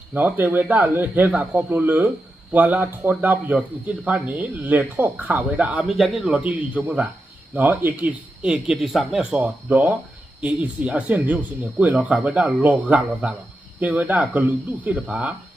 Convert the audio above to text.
တဲဝဲဒၣ်လၢဟဲသးခီဖျိလၢ ပှၤလၢအထီဒါပယီၤသုးသ့ၣ်တဖၣ်န့ၣ် လဲၤထီၣ်ခးဝဲဒၣ် အမ့ၢ်ယၤန့ၣ်လီၤတံၢ်လံဆိကမိၣ်သး เอกกิตติศักดิ์ แม่สอด ဒီး AEC ASEAN News န့ၣ် ကွဲးလီၤဃာ်ဝဲဒၣ်လီၤဂာ်လိာ်သးလီၤ. တဲဝဲဒၣ်ကလုာ်ဒူၣ်သ့ၣ်တဖၣ်